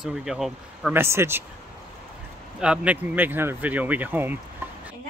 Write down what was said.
When we get home, or message. Make another video when we get home.